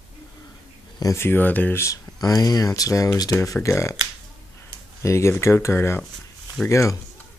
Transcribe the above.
And a few others. Oh yeah, that's what I always do, I forgot. Need to give a code card out. Here we go.